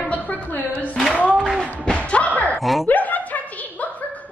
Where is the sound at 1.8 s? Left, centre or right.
Left.